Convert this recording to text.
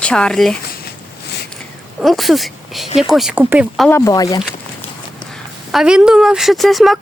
Чарлі. Уксус якось купив алабая. А він думав, що це смак.